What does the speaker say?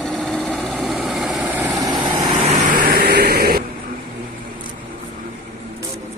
(no speech)